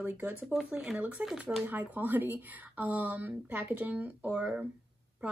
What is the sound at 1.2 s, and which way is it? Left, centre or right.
Speech, right.